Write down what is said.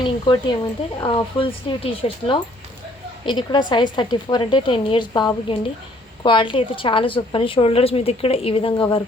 ఇంకోటి ఏమంటే full sleeve టీషర్ట్స్లో ఇది కూడా సైజ్ 34, అంటే 10 ఇయర్స్ బాబుకి అండి. క్వాలిటీ అయితే చాలా సూపర్. షోల్డర్స్ మీద కూడా ఈ విధంగా వర్క్.